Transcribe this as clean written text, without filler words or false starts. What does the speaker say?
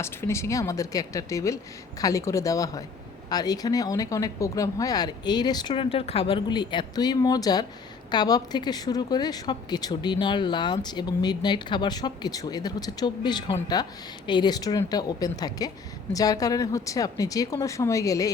Last ফিনিশিংয়ে আমাদেরকে একটা table খালি করে দেওয়া হয়। আর এখানে অনেক অনেক প্রোগ্রাম হয়। আর এই রেস্টুরেন্টের খাবারগুলি এতই মজার, কাবাব থেকে শুরু করে সব কিছু, ডিনার, লাঞ্চ এবং মিডনাইট খাবার সব কিছু। এদের হচ্ছে 24 ঘন্টা এই রেস্টুরেন্টটা ওপেন থাকে, যার কারণে হচ্ছে আপনি যে কোনো সময় গেলে।